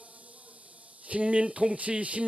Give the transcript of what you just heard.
식민 통치.